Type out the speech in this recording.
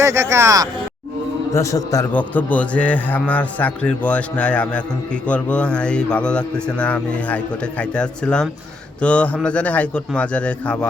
কাকা। দর্শক, তার বক্তব্য যে আমার চাকরির বয়স নাই, আমি এখন কি করব, এই ভালো লাগতেছে না, আমি হাইকোর্টে খাইতে আসছিলাম। তো আমরা জানি হাইকোর্ট মাজারে খাবার।